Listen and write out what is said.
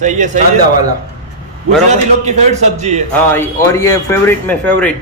सही है, सही है। कांदा वाला गुजराती लोग की फेवरेट सब्जी है। हाँ, और ये फेवरेट में फेवरेट।